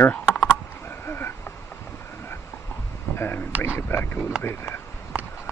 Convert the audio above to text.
Here. And bring it back a little bit.